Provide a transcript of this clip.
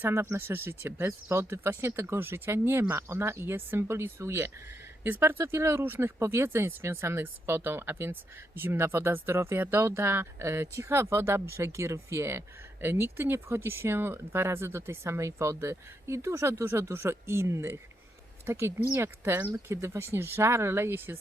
W nasze życie. Bez wody właśnie tego życia nie ma. Ona je symbolizuje. Jest bardzo wiele różnych powiedzeń związanych z wodą, a więc zimna woda zdrowia doda, cicha woda brzegi rwie, nigdy nie wchodzi się dwa razy do tej samej wody i dużo, dużo, dużo innych. W takie dni jak ten, kiedy właśnie żar leje się